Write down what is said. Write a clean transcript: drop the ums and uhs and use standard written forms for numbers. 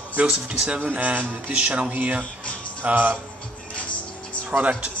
Bilson57, and this channel here, product